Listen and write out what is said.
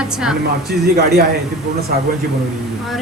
आणि मागची जी गाडी आहे ती पूर्ण सागवानची बनवलेली आहे.